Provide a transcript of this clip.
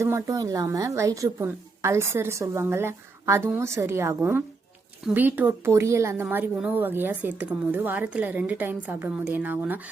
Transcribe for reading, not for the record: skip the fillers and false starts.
அது மட்டும் இல்லாமல் வயிற்றுப்புண் அல்சர் சொல்லுவாங்கள்ல, அதுவும் சரியாகும். பீட்ரூட் பொரியல் அந்த மாதிரி உணவு வகையாக சேர்த்துக்கும் போது வாரத்தில் 2 டைம் சாப்பிடும் போது என்ன ஆகும்னா,